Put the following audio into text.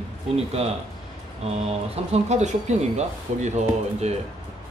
보니까 삼성카드 쇼핑인가? 거기서 이제.